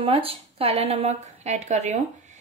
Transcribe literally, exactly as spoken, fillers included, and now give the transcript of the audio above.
चम्मच काला नमक ऐड कर रही हूँ।